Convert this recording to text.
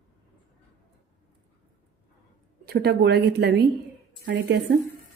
छोटा गोळा घेतला मी आणि ते असं.